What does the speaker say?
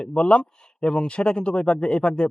বললাম, এবং সেটা কিন্তু ওই পাক দিয়ে এই পাক দিয়ে।